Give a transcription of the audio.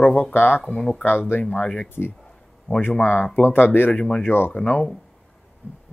Provocar, como no caso da imagem aqui, onde uma plantadeira de mandioca não